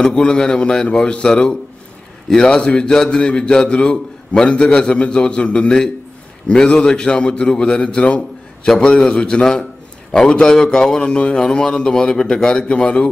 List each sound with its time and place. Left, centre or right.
0.0 s a man's voice: centre
8.6 s a man's voice: centre